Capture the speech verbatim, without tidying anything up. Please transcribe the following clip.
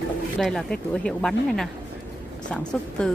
Đây là cái cửa hiệu bánh này nè, sản xuất từ.